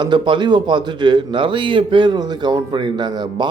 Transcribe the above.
அந்த பதிவை பார்த்துட்டு நிறைய பேர் வந்து கமெண்ட் பண்ணியிருந்தாங்க.